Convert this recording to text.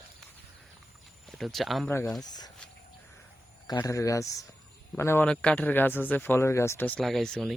এটা হচ্ছে আমড়া গাছ, কাঠের গাছ, মানে অনেক কাঠের গাছ আছে, ফলের গাছ টাছ লাগাইছে উনি।